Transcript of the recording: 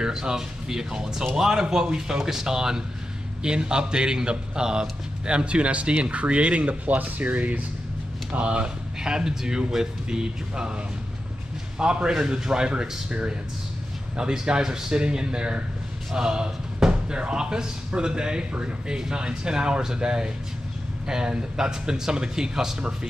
Of vehicle. And so a lot of what we focused on in updating the mtune SD and creating the Plus series had to do with the operator and the driver experience. Now these guys are sitting in their office for the day for 8, 9, 10 hours a day, and that's been some of the key customer feedback.